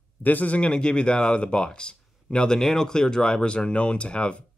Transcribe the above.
This isn't going to give you that out of the box. Now, the NanoClear drivers are known to have